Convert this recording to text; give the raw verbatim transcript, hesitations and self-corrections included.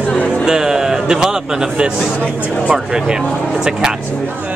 The development of this portrait here. It's a cat.